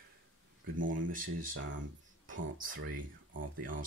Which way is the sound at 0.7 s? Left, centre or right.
Right.